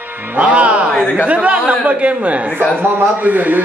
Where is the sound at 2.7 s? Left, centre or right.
Right.